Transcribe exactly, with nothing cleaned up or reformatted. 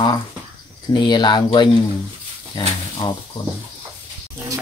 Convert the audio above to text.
ស់គ្នាឡើងវិញចាអរគុណ។